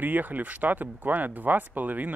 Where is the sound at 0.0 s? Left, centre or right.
Right.